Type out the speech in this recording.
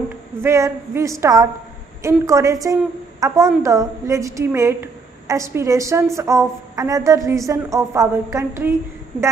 Where we start encroaching upon the legitimate aspirations of another region of our country.